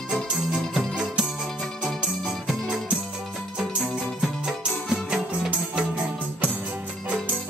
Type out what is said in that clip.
(no speech)